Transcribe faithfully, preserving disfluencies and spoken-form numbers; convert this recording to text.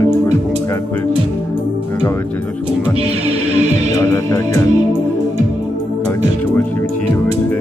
Übersprung Kernpuls, Gravitation.